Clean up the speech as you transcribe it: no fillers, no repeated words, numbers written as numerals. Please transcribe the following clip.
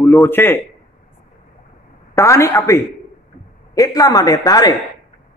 ભૂલો છે. તાની અપી, એટલા માટે તારે.